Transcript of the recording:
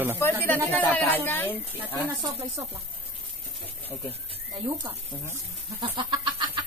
Por si la tina la gran. La tina sopla y sopla. Ok. La yuca.